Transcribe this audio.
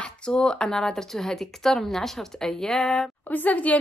لاحظتوا أنا راه درتو هذه أكثر من 10 أيام، وبزاف ديال.